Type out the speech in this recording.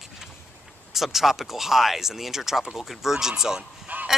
Subtropical highs and the intertropical convergence zone.